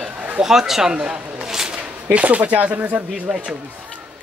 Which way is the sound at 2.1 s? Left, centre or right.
Right.